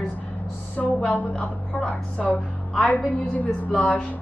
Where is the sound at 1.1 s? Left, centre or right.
Left.